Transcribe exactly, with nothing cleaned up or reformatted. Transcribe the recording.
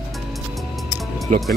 Lo que